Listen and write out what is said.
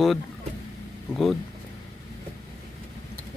Good. Good.